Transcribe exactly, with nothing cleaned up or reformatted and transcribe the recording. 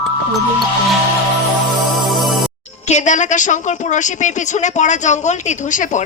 খেদা এলাকার শঙ্করপুর রসিপের পিছনে পড়া জঙ্গলটি ধসে পড়ে।